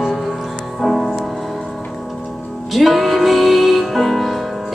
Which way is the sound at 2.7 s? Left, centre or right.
Centre.